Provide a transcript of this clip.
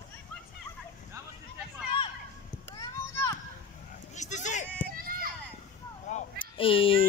Ей.